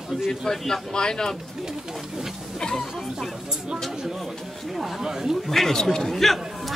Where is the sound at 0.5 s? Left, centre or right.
Centre.